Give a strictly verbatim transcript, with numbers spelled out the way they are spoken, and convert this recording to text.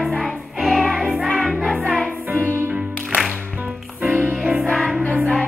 Er ist anders als sie. Sie ist anders als